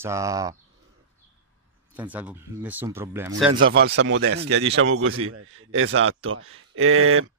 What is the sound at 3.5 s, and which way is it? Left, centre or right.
Speech, right.